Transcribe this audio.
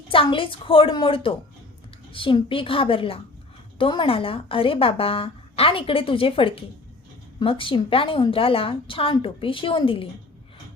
चांगलीच खोड मोडतो. शिंपी घाबरला. तो म्हणाला, अरे बाबा, आण इकडे तुझे फडके. मग शिंप्याने उंदराला छान टोपी शिवून दिली.